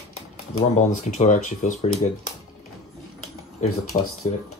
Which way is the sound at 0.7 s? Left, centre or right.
Left.